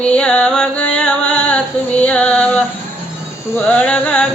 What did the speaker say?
यावा गयावा तुम्ही यावा. गोड.